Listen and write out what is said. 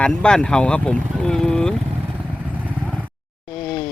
านบ้านเฮาครับผมโอ้ย